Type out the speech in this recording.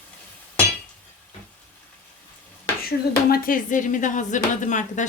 Şurada domateslerimi de hazırladım arkadaşlar.